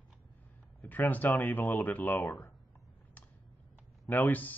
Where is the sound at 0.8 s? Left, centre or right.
Left.